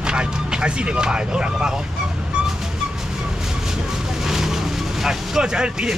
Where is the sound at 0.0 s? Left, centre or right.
Right.